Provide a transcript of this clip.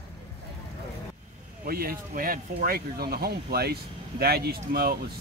We had 4 acres on the home place. Dad used to mow it with